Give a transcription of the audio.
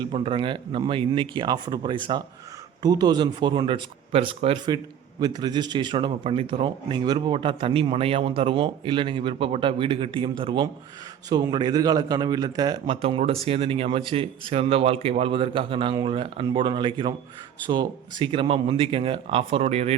பண்ணுறாங்க. நம்ம இன்றைக்கி offer ப்ரைஸாக 2400 per square feet with ரிஜிஸ்ட்ரேஷனோட நம்ம பண்ணித்தரோம். நீங்கள் விருப்பப்பட்டால் தனி மனையாகவும் தருவோம், இல்லை நீங்கள் விருப்பப்பட்டால் வீடு கட்டியும் தருவோம். ஸோ உங்களோட எதிர்கால கனவு இல்லத்தை மற்றவங்களோட சேர்ந்து நீங்கள் அமைச்சு சிறந்த வாழ்க்கை வாழ்வதற்காக நாங்கள் உங்களை அன்போடு அழைக்கிறோம். ஸோ சீக்கிரமாக முந்திக்கங்க. ஆஃபரோடைய ரேட்.